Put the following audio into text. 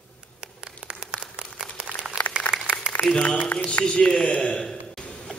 非常谢谢。